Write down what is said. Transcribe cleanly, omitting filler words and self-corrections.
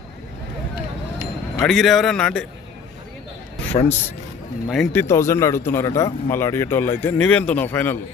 అడిగిరు ఎవరన్నా అంటే? ఫ్రెండ్స్, 90,000 అడుగుతున్నారట. మళ్ళీ అడిగేటోళ్ళు అయితే. నువ్వెంతున్నావు ఫైనల్?